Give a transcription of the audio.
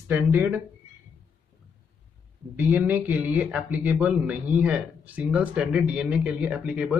Stranded DNA के लिए applicable नहीं है, single stranded DNA के लिए एप्लीकेबल।